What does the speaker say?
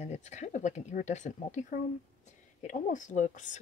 And it's kind of like an iridescent multichrome. It almost looks